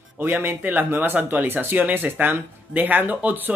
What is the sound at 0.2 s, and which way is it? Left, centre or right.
Speech, right.